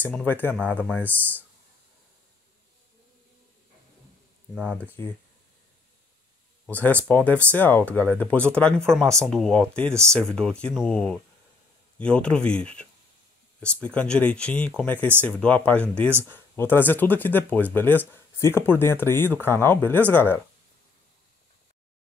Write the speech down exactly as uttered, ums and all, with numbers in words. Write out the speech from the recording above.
Cima não vai ter nada, mas nada aqui. Os respawn devem ser alto, galera. Depois eu trago informação do O T desse servidor aqui no em outro vídeo. Explicando direitinho como é que é esse servidor, a página deles. Vou trazer tudo aqui depois, beleza? Fica por dentro aí do canal, beleza, galera?